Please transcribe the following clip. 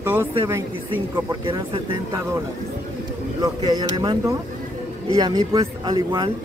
12.25, porque eran $70 los que ella le mandó. Y a mí pues al igual.